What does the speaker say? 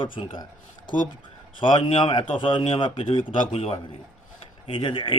সংখ্যা। খুব সহজ নিয়ম, এত সহজ নিয়ম আর পৃথিবী কোথাও খুঁজে পাবেন। এই যে।